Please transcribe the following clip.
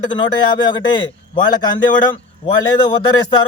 151 వాళ్ళకి అందివ్వడం, వాళ్ళు ఏదో ఉద్ధరిస్తారు.